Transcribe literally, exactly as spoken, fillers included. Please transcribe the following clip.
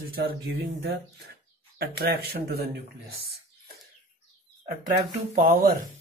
Which are giving the attraction to the nucleus. Attractive power.